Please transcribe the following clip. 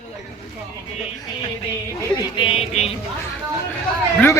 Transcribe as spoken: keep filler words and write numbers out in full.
Blue.